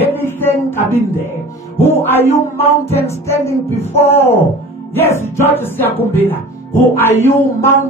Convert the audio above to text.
Elihle Nkabinde. Who are you, mountain, standing before? Yes, George Siakumbila. Who are you, mountain?